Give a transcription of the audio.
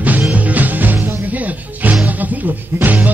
Like a cat, like a fiddle.